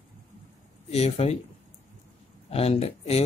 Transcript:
A5 and A.